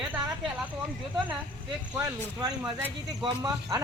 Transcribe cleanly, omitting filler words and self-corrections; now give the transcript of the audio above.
બે દાડા પહેલા તો આમ જોતો ને તે કોઈ લૂંટવાની મજા આવી ગઈ હતી ગામમાં. અને.